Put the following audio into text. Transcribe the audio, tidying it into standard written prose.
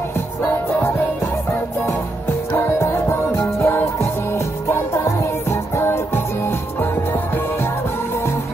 Smarter baby smarter. 하나 보면 10가지 깜빡에서 덜까지. Wanna be a winner.